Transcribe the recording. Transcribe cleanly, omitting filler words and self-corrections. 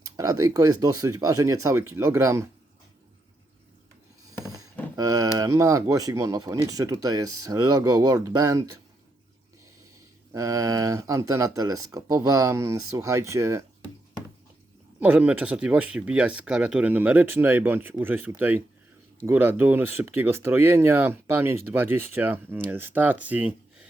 Radyjko jest dosyć, waży niecały kilogram. Ma głosik monofoniczny, tutaj jest logo World Band. Antena teleskopowa. Słuchajcie, możemy częstotliwości wbijać z klawiatury numerycznej, bądź użyć tutaj góra dół z szybkiego strojenia. Pamięć 20 stacji.